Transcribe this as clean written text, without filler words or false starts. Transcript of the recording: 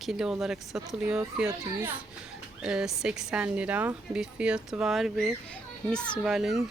Kilo olarak satılıyor. Fiyatı 180 lira bir fiyatı var ve Misval'in.